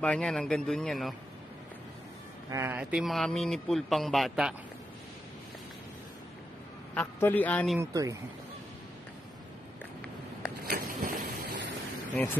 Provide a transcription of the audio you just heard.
Niyan, hanggang dun yan, no? Ito yung mga mini pool pang bata. Actually, anim to eh. Ayan.